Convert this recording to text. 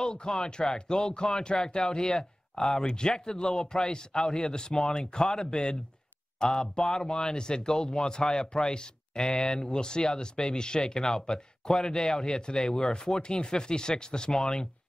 Gold contract out here. Rejected lower price out here this morning. Caught a bid. Bottom line is that gold wants higher price, and we'll see how this baby's shaking out. But quite a day out here today. We were at 1456 this morning.